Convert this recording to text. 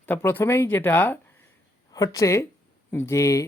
তা প্রথমেই যেটা হচ্ছে যে